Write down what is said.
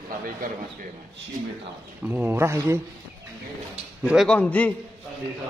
24, Mas, piye, Mas? Murah iki. Entuke kok ndi?